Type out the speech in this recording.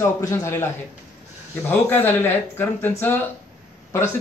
Operation झालेलं आहे. हे भावूक काय झालेले आहेत, कारण त्यांचं परिस्थिती.